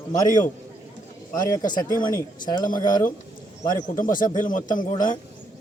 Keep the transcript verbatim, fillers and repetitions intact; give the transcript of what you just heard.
మరియు వారి యొక్క సతీమణి సరళమ్మ గారు, వారి కుటుంబ సభ్యులు మొత్తం కూడా.